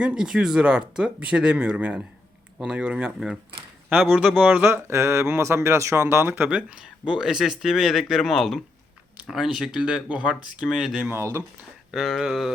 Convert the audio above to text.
Gün 200 lira arttı. Bir şey demiyorum yani. Ona yorum yapmıyorum. Ha burada bu arada bu masam biraz şu an dağınık tabi. Bu SSD'me yedeklerimi aldım. Aynı şekilde bu hard diskime yedeğimi aldım.